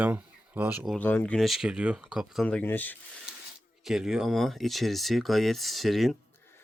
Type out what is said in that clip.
Cam var. Oradan güneş geliyor. Kapıdan da güneş geliyor ama içerisi gayet serin.